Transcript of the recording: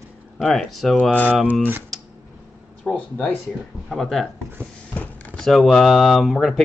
All right, so let's roll some dice here. How about that? So we're going to pick.